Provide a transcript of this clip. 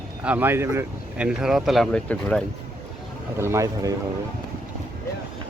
মাই এনে ধরো, তাহলে আমরা একটু ঘোরাই, তাহলে মাই ধরে হবে।